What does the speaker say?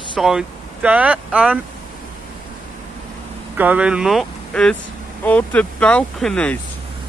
Sign there, and going up is all the balconies.